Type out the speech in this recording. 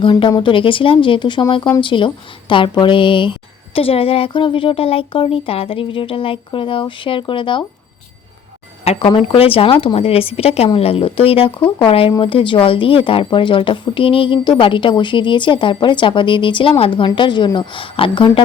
ঘন্টা মতো রেখেছিলাম, যেহেতু সময় কম ছিল। তারপরে তো যারা যারা এখনও ভিডিওটা লাইক করনি, তাড়াতাড়ি ভিডিওটা লাইক করে দাও, শেয়ার করে দাও আর কমেন্ট করে জানাও তোমাদের রেসিপিটা কেমন লাগলো। তো এই দেখো, কড়াইয়ের মধ্যে জল দিয়ে তারপরে জলটা ফুটিয়ে নিয়ে কিন্তু বাটিটা বসিয়ে দিয়েছি, আর তারপরে চাপা দিয়ে দিয়েছিলাম আধ ঘন্টার জন্য। আধ ঘন্টা।